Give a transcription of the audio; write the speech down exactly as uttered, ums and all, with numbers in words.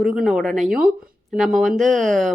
உருகுன உடனேயும் நம்ம வந்து.